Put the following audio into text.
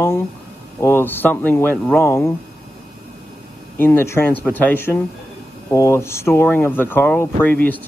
Or something went wrong in the transportation or storing of the coral previous to